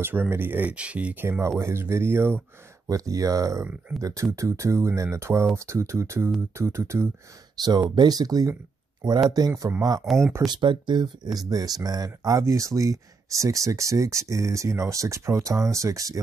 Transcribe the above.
Remedyh. He came out with his video with the 222 and then the 12, 222, 222. So basically, what I think from my own perspective is this, man. Obviously, 666 is, you know, 6 protons, 6